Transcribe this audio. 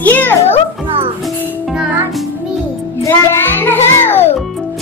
You? No, not me. Then who?